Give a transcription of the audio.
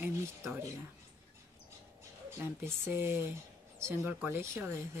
Es mi historia. La empecé yendo al colegio desde